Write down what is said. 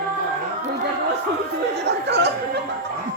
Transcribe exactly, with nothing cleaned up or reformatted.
ওই দেখো, ছবি তুলছে, দেখো।